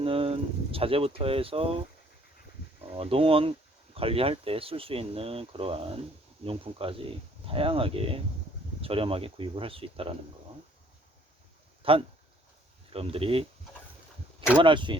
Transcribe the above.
있는 자재부터 해서 농원 관리할 때 쓸 수 있는 그러한 용품까지 다양하게 저렴하게 구입을 할 수 있다라는 거. 단 여러분들이 교환할 수